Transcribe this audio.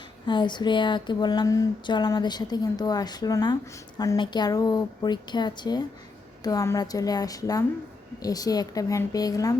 সুরেয়াকে বললাম চল আমাদের সাথে, কিন্তু ও আসলো না, ওর নাকি আরও পরীক্ষা আছে। তো আমরা চলে আসলাম, এসে একটা ভ্যান পেয়ে গেলাম।